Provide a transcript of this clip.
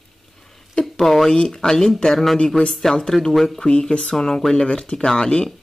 E poi all'interno di queste altre due qui che sono quelle verticali.